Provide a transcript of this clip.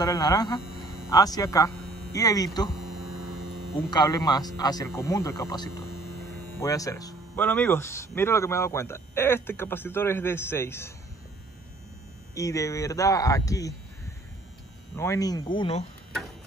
El naranja hacia acá y evito un cable más hacia el común del capacitor. Voy a hacer eso. Bueno amigos, miren lo que me he dado cuenta. Este capacitor es de 6 y de verdad aquí no hay ninguno.